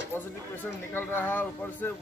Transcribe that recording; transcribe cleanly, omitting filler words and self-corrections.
Positive patient निकल रहा है ऊपर से।